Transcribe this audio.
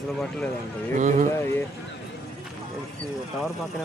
అసలు పట్టలేదంట. టవర్ పక్కనే.